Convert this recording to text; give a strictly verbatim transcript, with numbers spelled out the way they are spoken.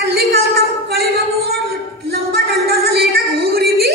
कल कल तक गली में वो लंबा डंडा सा लेकर घूम रही थी।